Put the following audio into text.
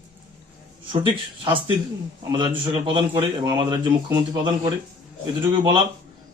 সঠিক শাস্তি আমাদের রাজ্য সরকার প্রদান করে এবং আমাদের রাজ্যের মুখ্যমন্ত্রী প্রদান করে, এতটুকুই বলার।